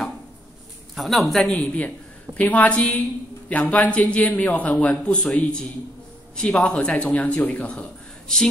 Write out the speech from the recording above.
好，那我们再念一遍：平滑肌两端尖尖，没有横纹，不随意肌，细胞核在中央，就有一个核。心。